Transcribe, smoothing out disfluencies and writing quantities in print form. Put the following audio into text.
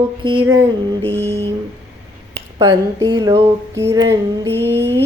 రండి, పంక్తిలోకి రండి.